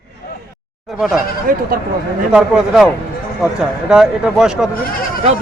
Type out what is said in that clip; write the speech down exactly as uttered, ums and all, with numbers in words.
পাটা তারপর এটাও আচ্ছা, এটা এটার বয়স কতদিন?